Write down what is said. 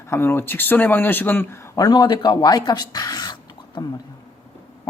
하면 직선의 방정식은 얼마가 될까? Y 값이 다 똑같단 말이야.